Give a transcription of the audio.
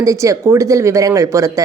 കൂടുതൽ വിവരങ്ങൾ പുറത്ത്.